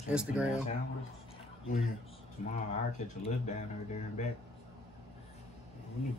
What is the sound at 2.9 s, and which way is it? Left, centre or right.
Speech, left.